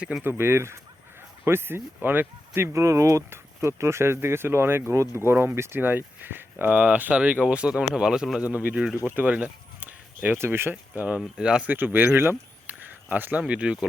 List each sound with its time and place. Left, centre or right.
0.2 s speech: right; by 8.4 s centre
8.4 s speech: right
9.0 s a sound: right
10.3 s speech: right
11.3 s speech: centre
11.7 s speech: right